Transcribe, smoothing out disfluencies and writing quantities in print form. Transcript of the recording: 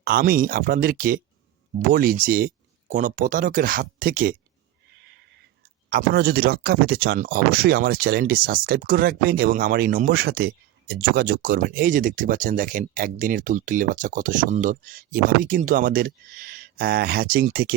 আমি আপনাদেরকে বলি যে কোনো প্রতারকের হাত থেকে আপনারা যদি রক্ষা পেতে চান, অবশ্যই আমার চ্যানেলটি সাবস্ক্রাইব করে রাখবেন এবং আমার এই নম্বর সাথে যোগাযোগ করবেন। এই যে দেখতে পাচ্ছেন, দেখেন একদিনের তুলতুলে বাচ্চা কত সুন্দর। এভাবেই কিন্তু আমাদের হ্যাচিং থেকে।